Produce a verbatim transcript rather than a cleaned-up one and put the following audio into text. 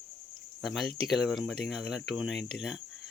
அந்த multi colour வரும் பார்த்திங்கன்னா, அதெல்லாம் டூ நைன்ட்டி தான்.